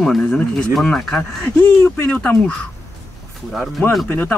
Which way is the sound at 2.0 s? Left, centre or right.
Left.